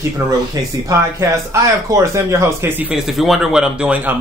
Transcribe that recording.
Keeping It Real with KC podcast. I, of course, am your host, KC Phoenix. If you're wondering what I'm doing, I'm